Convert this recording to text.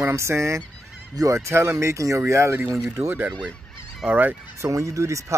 What I'm saying? You are tailor-making your reality when you do it that way. All right? So when you do these